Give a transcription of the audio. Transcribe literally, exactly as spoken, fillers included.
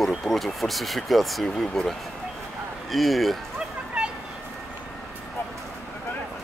Против фальсификации выбора. И